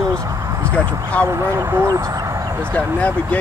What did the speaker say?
It's got your power running boards. It's got navigation.